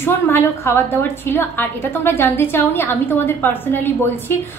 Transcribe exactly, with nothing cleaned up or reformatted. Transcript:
ভীষণ ভালো খাবার দাবার ছিল। আর এটা তোমরা জানতে চাওনি, আমি তোমাদের পার্সোনালি বলছি।